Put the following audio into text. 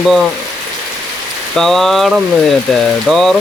കവാടൊന്നും മറ്റേ ഡോറും.